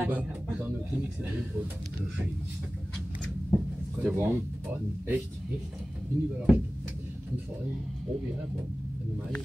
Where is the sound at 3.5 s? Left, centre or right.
Centre.